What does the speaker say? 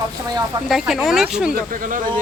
সবসময় অফার দেখেন অনেক সুন্দর।